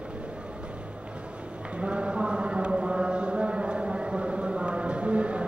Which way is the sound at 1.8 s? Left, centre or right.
Right.